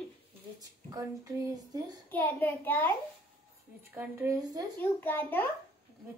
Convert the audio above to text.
Which country is this? Canada. Which country is this? Uganda. Which